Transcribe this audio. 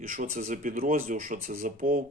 І що це за підрозділ, що це за полк.